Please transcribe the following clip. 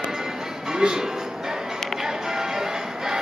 よいしょ。